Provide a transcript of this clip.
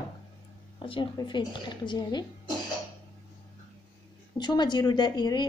غادي نخوي فيه الدقيق ديالي. نتوما ديروا دائري.